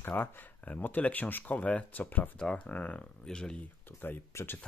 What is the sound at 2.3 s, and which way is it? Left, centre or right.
Speech, centre.